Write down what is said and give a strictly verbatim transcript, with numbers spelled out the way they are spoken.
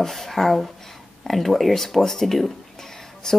Of how and what you're supposed to do. So.